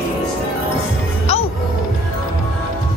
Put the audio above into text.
Au!